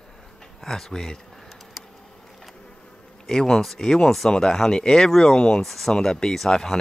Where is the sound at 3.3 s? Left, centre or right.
Centre.